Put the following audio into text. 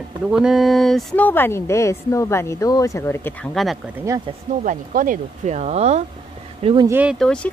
요거는 스노바니인데 스노바니도 제가 이렇게 담가놨거든요. 자, 스노바니 꺼내 놓고요. 그리고 이제 또